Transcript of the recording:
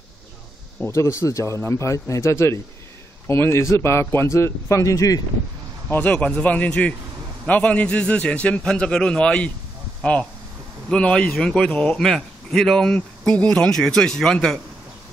哦，这个视角很难拍，哎，在这里，我们也是把管子放进去，哦，这个管子放进去，然后放进去之前先喷这个润滑液，哦，润滑液喜欢龟头没有？那种姑姑同学最喜欢的。